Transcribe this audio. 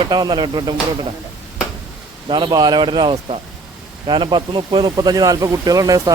വെട്ടാൻ വന്നാലേ വെട്ട് വെട്ട് മുമ്പ് വെട്ടട്ടെ. ഇതാണ് ബാലവാടിയുടെ അവസ്ഥ. കാരണം 10, 30, 35, 40 കുട്ടികളുണ്ടായ.